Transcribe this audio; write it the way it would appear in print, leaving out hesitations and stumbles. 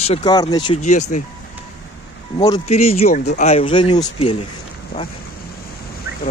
Шикарный, чудесный. Может, перейдем? Ай, уже не успели. Так.